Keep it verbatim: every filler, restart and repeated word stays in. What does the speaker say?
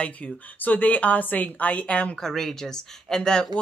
Like you. So they are saying, I am courageous. And they're